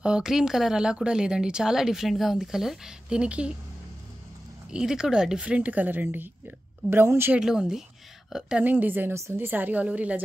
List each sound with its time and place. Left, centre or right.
0.0 s speech: centre
3.2 s a woman's voice: centre
4.6 s a woman's voice: centre; by 7.3 s right
7.3 s a woman's voice: centre
8.6 s a woman's voice: right